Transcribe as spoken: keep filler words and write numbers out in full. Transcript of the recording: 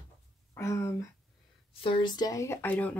Um, Thursday, I don't know.